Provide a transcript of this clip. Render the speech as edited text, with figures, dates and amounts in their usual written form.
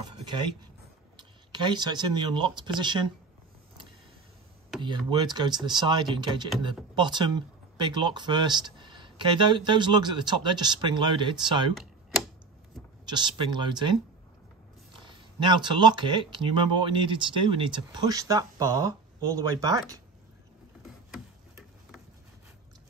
Okay, so it's in the unlocked position. The words go to the side, you engage it in the bottom big lock first. Okay, those lugs at the top, they're just spring loaded, so just spring loads in. Now to lock it, can you remember what we needed to do? We need to push that bar all the way back.